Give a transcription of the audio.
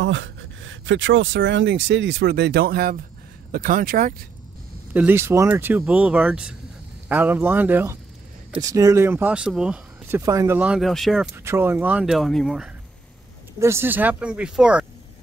Patrol surrounding cities where they don't have a contract. At least one or two boulevards out of Lawndale. It's nearly impossible to find the Lawndale sheriff patrolling Lawndale anymore. This has happened before.